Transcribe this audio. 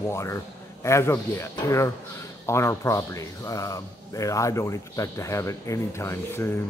Water as of yet here on our property. And I don't expect to have it anytime soon.